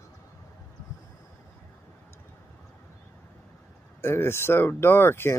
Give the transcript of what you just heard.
It is so dark in